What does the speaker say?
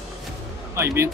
まあ、イベント。